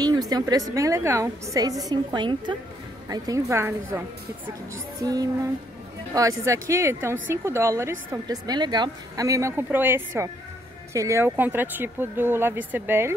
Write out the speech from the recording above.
Tem um preço bem legal, 6,50. Aí tem vários, ó. Esses aqui de cima. Ó, esses aqui estão 5 dólares, estão um preço bem legal. A minha irmã comprou esse, ó, que ele é o contratipo do La Vie C'est Belle.